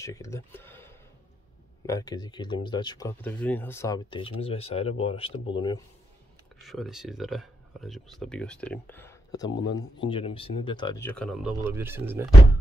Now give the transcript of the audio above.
Şekilde merkezi kilidimizi de açıp kapatabiliriz. Hız sabitleyicimiz vesaire bu araçta bulunuyor. Şöyle sizlere aracımızı da bir göstereyim. Zaten bunların incelemesini detaylıca kanalımda bulabilirsiniz yine.